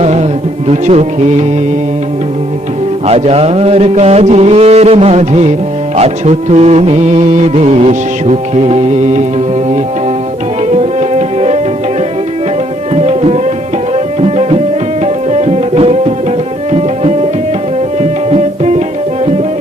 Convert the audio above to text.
দু চোখে, হাজার কাজের মাঝে আছো তুমি বেশ সুখে।